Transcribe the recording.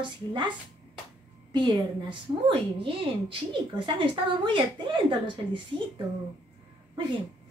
Y las piernas. Muy bien, chicos, han estado muy atentos, los felicito. Muy bien.